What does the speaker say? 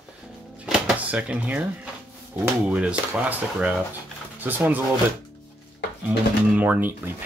Take a second here. Ooh, it is plastic wrapped. This one's a little bit more neatly